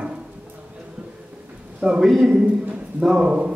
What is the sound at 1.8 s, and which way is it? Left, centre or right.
Speech, centre.